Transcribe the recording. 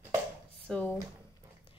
So.